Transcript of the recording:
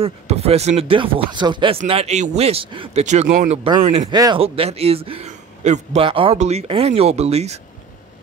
Professing the devil. So that's not a wish that you're going to burn in hell. That is, if by our belief and your belief,